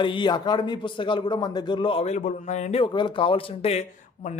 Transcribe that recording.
ఈ అకాడమీ పుస్తకాలు కూడా మన దగ్గరలో అవైలబుల్ ఉన్నాయండి. ఒకవేళ కావాల్సి ఉంటే మన